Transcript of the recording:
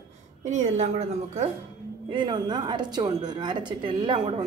ഇനി ഇതെല്ലാം കൂടെ നമുക്ക് ഇതിനൊന്ന് അരച്ചു കൊണ്ടുവരും. അരച്ചിട്ട് എല്ലാം കൂടെ.